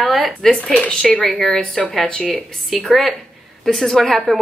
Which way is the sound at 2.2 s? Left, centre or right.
Centre.